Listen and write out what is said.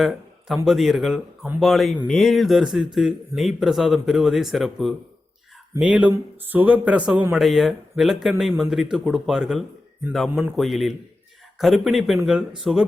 தம்பதியர்கள் அம்பாளை நேரில் தரிசித்து நெய் பிரசாதம் பெறுவதே சிறப்பு. மேலும் சுகப்பிரசவம் அடைய விளக்கெண்ணெய் மந்திரித்து கொடுப்பார்கள் இந்த அம்மன் கோயிலில். கர்ப்பிணி பெண்கள் சுக